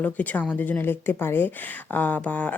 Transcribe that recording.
কিছু আমাদের জন্য লিখতে পারে বা।